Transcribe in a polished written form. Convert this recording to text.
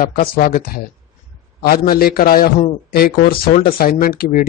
आपका स्वागत है। आज मैं लेकर आया हूं एक और सोल्ड असाइनमेंट की वीडियो।